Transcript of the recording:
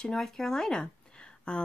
To North Carolina.